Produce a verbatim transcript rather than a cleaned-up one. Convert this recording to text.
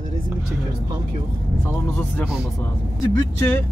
Rezillik çekiyoruz. Pump yok. Salonumuzun sıcak olması lazım. Bütçe.